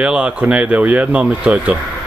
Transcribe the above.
Ako ne ide u jednom i to je to.